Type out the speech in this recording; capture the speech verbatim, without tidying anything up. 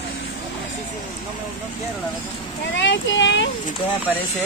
No, sí, sí, no, me, no quiero, la verdad. No. Entonces aparece.